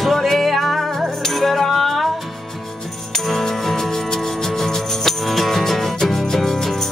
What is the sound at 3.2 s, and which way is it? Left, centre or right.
Music, centre.